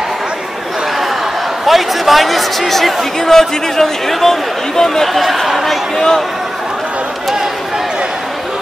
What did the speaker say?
화이트 마이너스 70 beginner division 1번, 2번 매트에서 진행할게요.